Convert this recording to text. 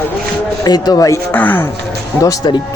এই তো ভাই 10 তারিখ।